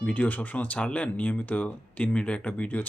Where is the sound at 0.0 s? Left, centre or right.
Left.